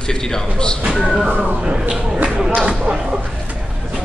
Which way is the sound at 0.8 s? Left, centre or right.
Centre.